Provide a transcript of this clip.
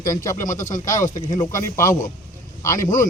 त्यांच्या आपल्या मतदारसंघात काय अवस्था की हे लोकांनी पाहावं आणि म्हणून.